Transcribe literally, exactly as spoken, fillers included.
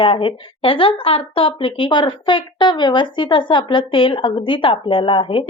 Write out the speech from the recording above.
आहेत. याचाच अर्थ आपले की परफेक्ट व्यवस्थित असं आपलं तेल अगदी तापलेलं आहे.